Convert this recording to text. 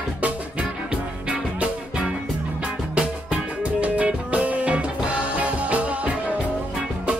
Red, red.